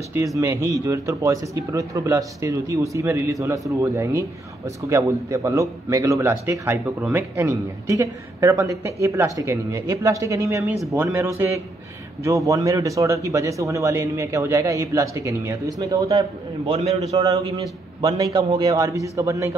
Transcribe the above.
Stage में ही, जो erythropoiesis की प्रोएरिथ्रोब्लास्ट स्टेज होती है उसी में रिलीज होना शुरू हो जाएंगी। उसको क्या बोलते हैं अपन लोग, megaloblastic hypochromic anaemia, ठीक है। फिर अपन देखते हैं aplastic anaemia. Aplastic anaemia means bone marrow से, जो bone marrow disorder की वजह से होने वाले एनीमिया क्या हो जाएगा, एप्लास्टिक एनीमिया। तो इसमें क्या होता है, bone marrow disorder होगी मीन्स बनना ही कम हो गया, आरबीसी का बनना ही कम।